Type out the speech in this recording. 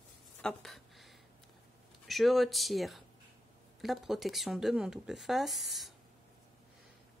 Hop. Je retire la protection de mon double face.